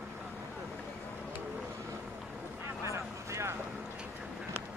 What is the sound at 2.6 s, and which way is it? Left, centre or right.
Vehicle, right.